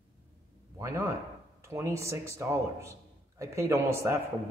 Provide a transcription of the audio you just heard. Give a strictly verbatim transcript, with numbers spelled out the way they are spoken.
Why not? twenty-six dollars. I paid almost that for